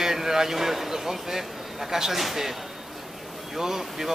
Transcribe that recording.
En el año 1911 la casa, dice, yo vivo.